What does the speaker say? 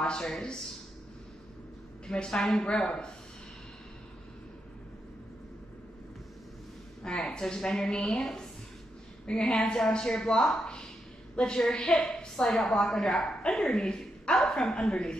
Postures. Commit to finding growth. All right, start to bend your knees. Bring your hands down to your block. Lift your hip, slide that block out from underneath.